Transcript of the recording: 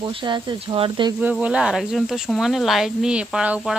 বসে আছে ঝড় দেখবে বলে, আরেকজন তো সমানে লাইট নিয়ে এপাড়া ওপাড়া।